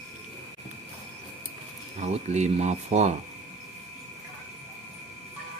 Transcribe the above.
Out 5 volt.